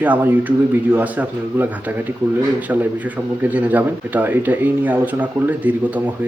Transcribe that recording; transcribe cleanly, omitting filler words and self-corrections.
আমার ইউটিউবে ভিডিও আছে, আপনি ওগুলো ঘাটাঘাটি করলে ইনশাআল্লাহ এই বিষয় সম্পর্কে জেনে যাবেন। এটা এই নিয়ে আলোচনা করলে দীর্ঘতম হয়ে।